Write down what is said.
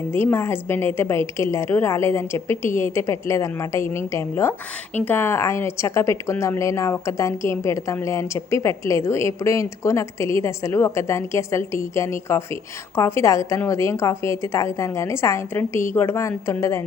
మా హస్బెండ్ అయితే బయటికి వెళ్ళారు, రాలేదని చెప్పి టీ అయితే పెట్టలేదన్నమాట ఈవినింగ్ టైంలో. ఇంకా ఆయన వచ్చాక పెట్టుకుందాంలే, నా ఒక్కదానికి ఏం పెడతాంలే అని చెప్పి పెట్టలేదు. ఎప్పుడో ఎందుకో నాకు తెలియదు అసలు ఒకదానికి అసలు టీ కానీ కాఫీ తాగుతాను, ఉదయం కాఫీ అయితే తాగుతాను కానీ సాయంత్రం టీ గొడవ అంత ఉండదండి.